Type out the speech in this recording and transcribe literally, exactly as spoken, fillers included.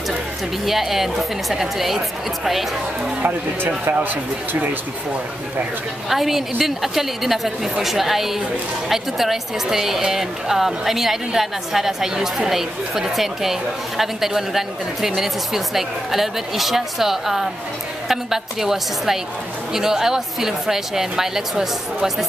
To, to be here and to finish second today. It's, it's great. How did the ten thousand with two days before impact you? I mean, it didn't actually, it didn't affect me for sure. I, I took the race yesterday and um, I mean, I didn't run as hard as I used to, like for the ten K. Having thirty-one and running thirty-three minutes, it feels like a little bit easier. So um, coming back today was just like, you know, I was feeling fresh and my legs was, was the